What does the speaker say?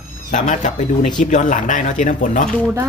สามารถกลับไปดูในคลิปย้อนหลังได้เนาะเจ๊น้ำฝนเนาะ ดูได้